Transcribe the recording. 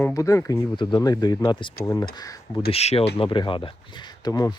Будинку, нібито до них доєднатись повинна буде ще одна бригада. Тому